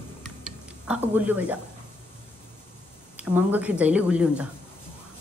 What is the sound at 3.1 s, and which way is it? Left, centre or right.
A woman's voice, centre.